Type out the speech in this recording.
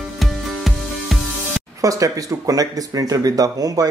First step is to connect this printer with the home